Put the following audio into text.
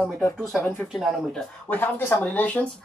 Nanometer to 750 nanometer. We have some relations.